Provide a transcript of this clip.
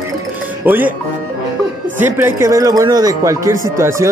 Oye, siempre hay que ver lo bueno de cualquier situación.